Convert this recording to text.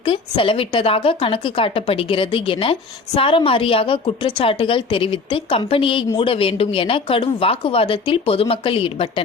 செலவிட்டதாக கணக்கு காட்டப்படுகிறது என சாரமாரியாக குற்றச்சாட்டுகள் தெரிவித்து கம்பெனியை மூட வேண்டும் என கடும் வாக்குவாதத்தில் பொதுமக்கள் ஈடுபட்டனர்.